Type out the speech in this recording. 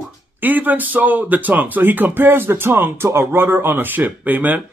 Even so the tongue. So he compares the tongue to a rudder on a ship. Amen.